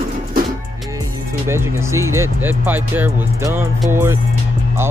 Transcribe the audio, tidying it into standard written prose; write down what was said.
Yeah, YouTube, as you can see, that pipe there was done for it.